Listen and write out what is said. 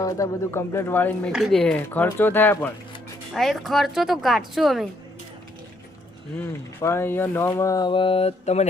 હવે તો બધું કમ્પ્લીટ વાળીને મેકી દે, ખર્ચો થાય પણ. હા, એ તો ખર્ચો તો કાઢશું અમે. પણ અહીંયા નોમ હવે તમને.